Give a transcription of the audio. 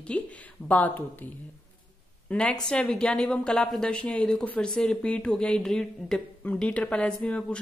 की बात होती है। नेक्स्ट है विज्ञान एवं कला प्रदर्शनी। ये देखो फिर से रिपीट हो गया, ये DSSSB में पूछा।